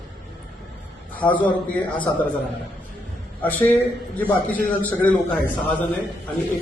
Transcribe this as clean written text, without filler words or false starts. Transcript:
हा जो आरोपी आहे हा साताराचा राहणार आहे. असे जे बाकीचे सगळे लोक आहेत, 6 जण आहेत आणि एक.